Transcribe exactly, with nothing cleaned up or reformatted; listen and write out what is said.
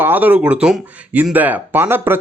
ஆதரவு கொடுத்தும் இந்த பண.